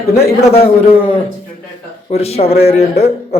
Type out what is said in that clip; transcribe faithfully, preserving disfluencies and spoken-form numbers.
പിന്നെ ഇവിടെ ദാ ഒരു ഒരു ഷവർ ഏരിയ ഉണ്ട്.